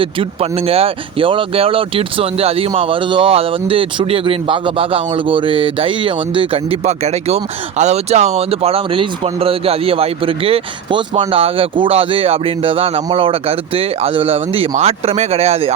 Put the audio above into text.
Tweet பண்ணுங்கள். எவ்வளோக்கு எவ்வளோ ட்வீட்ஸ் வந்து அதிகமாக வருதோ அதை வந்து ஸ்டுடியோ க்ரீன் பார்க்க பார்க்க அவங்களுக்கு ஒரு தைரியம் வந்து கண்டிப்பாக கிடைக்கும். அதை வச்சு அவங்க வந்து படம் ரிலீஸ் பண்ணுறதுக்கு அதிக வாய்ப்பு இருக்குது. போஸ்ட்பாண்ட் ஆகக்கூடாது அப்படின்றது தான் நம்மளோட கருத்து. அதில் வந்து மாற்றமே கிடையாது.